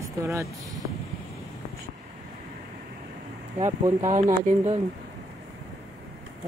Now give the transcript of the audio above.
Restaurants. Kaya puntahan natin doon.